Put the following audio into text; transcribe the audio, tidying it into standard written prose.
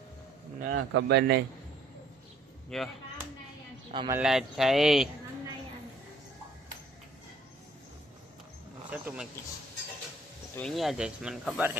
ના, ખબર નહીં. જો, આમાં લાઈટ થાય. સટું મૂકીશ, તું અહીંયા જઈશ, મને ખબર છે.